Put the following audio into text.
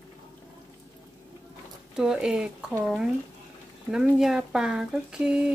ตัวเอกของ น้ำยาป่าก็คือ